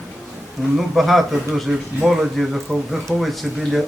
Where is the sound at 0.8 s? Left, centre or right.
Centre.